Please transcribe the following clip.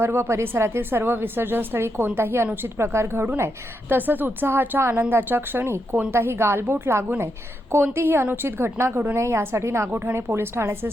व परिसरातील सर्व विसर्जनस्थळी कोणताही अनुचित प्रकार घडू नये, तसंच उत्साहाच्या आनंदाच्या क्षणी कोणताही गालबोट लागू नये, कोणतीही अनुचित घटना घडू नये यासाठी नागोठणे पोलीस ठाण्याचे.